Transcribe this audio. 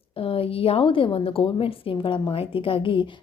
ಯಾವುದೇ ಒಂದು ಗೌರ್ಮೆಂಟ್ ಸ್ಕೀಮ್ಗಳ ಮಾಹಿತಿಗಾಗಿ.